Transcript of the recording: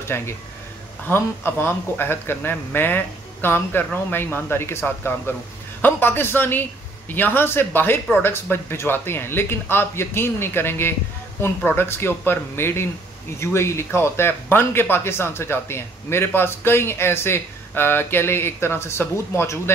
जाएंगे। हम अवाम को अहद करना है, मैं काम कर रहा हूँ, मैं ईमानदारी के साथ काम करूँ। हम पाकिस्तानी यहाँ से बाहर प्रोडक्ट्स भिजवाते हैं, लेकिन आप यकीन नहीं करेंगे, उन प्रोडक्ट्स के ऊपर made in UAE लिखा होता है, बन के पाकिस्तान से जाते हैं। मेरे पास कई ऐसे कह लें एक तरह से सबूत मौजूद हैं।